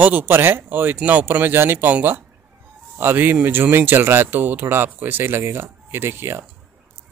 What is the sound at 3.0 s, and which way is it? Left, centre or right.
Speech, right.